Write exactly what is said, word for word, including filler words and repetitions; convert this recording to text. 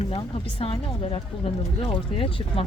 Hapishane olarak kullanıldığı ortaya çıkmaktadır.